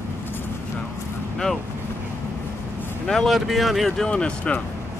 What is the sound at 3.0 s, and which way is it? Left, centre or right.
Speech, centre.